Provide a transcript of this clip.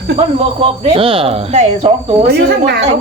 มันบ่ครบเด้ เออ ได้สองตัว อยู่ข้างหน้า